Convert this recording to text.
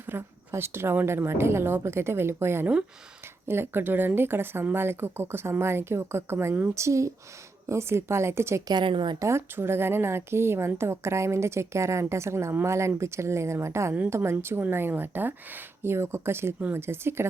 First round అనమాట. ఇలా లోపలికైతే వెళ్ళిపోయాను. ఇలా ఇక్కడ చూడండి, ఇక్కడ స్తంభాలకి ఒక్కొక్క స్తంభానికి ఒక్కొక్క మంచి శిల్పాలు అయితే చెక్కారనమాట. చూడగానే నాకు ఇవంతా ఒక్క రాయి మీద చెక్కారా అంటే అసలు నమ్మాలనిపించడం లేదనమాట. అంత మంచిగా ఉన్నాయన్నమాట ఈ ఒక్కొక్క శిల్పం వచ్చేసి. ఇక్కడ.